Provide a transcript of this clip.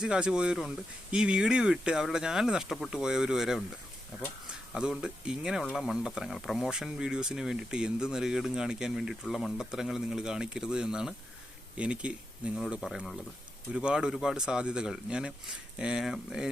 കാശ് പോയവരുണ്ട്. ഈ വീഡിയോ ഇട്ട് അവരുടെ ചാനൽ നഷ്ടപ്പെട്ടു പോയവർ വരെ ഉണ്ട്. അപ്പോൾ അതുകൊണ്ട് ഇങ്ങനെയുള്ള മണ്ടത്തരങ്ങൾ, പ്രൊമോഷൻ വീഡിയോസിന് വേണ്ടിയിട്ട് എന്ത് നെറുകേടും കാണിക്കാൻ വേണ്ടിയിട്ടുള്ള മണ്ടത്തരങ്ങൾ നിങ്ങൾ കാണിക്കരുത് എന്നാണ് എനിക്ക് നിങ്ങളോട് പറയാനുള്ളത്. ഒരുപാട് ഒരുപാട് സാധ്യതകൾ ഞാൻ.